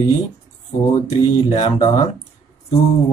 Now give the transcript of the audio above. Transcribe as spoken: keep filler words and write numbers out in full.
Four three lambda two.